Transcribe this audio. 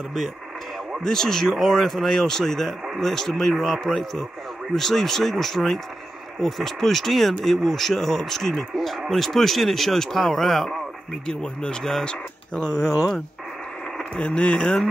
A bit. This is your RF and ALC that lets the meter operate for received signal strength, or if it's pushed in, it will show up. Excuse me. When it's pushed in, it shows power out. Let me get away from those guys. Hello, hello. And then